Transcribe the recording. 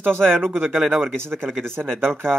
Toos ayaan u gudagalaynaa wargeysada kala gedisan ee dalka.